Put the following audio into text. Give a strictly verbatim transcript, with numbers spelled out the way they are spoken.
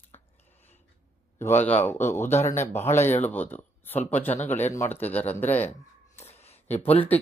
ಇವಾಗ ಉ- ಉದಾಹರಣೆ ಬಹಳ ಹೇಳ್ಬೋದು. ಸ್ವಲ್ಪ ಜನಗಳು ಏನು ಮಾಡ್ತಿದ್ದಾರೆ ಅಂದರೆ, ಈ ಪೊಲಿಟಿಕ್ಸ್.